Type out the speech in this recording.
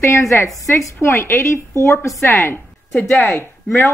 Stands at 6.84%. Today, Maryland.